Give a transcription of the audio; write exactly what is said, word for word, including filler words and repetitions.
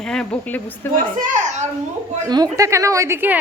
হ্যাঁ, বকলে বুঝতে পারে। মুখটা কেন ওইদিকে?